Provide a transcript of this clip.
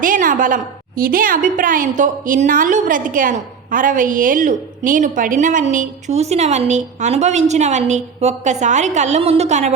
అదే నా బలం. ఇదే అభిప్రాయంతో ఇన్నాళ్ళు బ్రతికాను. 60 ఏళ్ళు. నేను పడినవన్నీ, చూసినవన్నీ, అనుభవించినవన్నీ ఒక్కసారి కళ్ళ ముందు.